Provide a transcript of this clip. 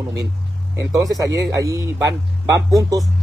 Monumento. Entonces ahí van puntos.